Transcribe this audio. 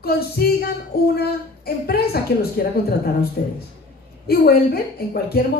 Consigan una empresa que los quiera contratar a ustedes. Y vuelven en cualquier momento.